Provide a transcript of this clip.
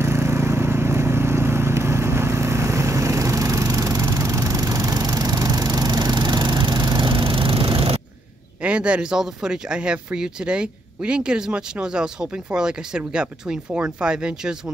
And that is all the footage I have for you today. We didn't get as much snow as I was hoping for. Like I said, we got between 4 and 5 inches when